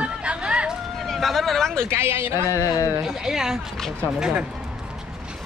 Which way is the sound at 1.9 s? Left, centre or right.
Right.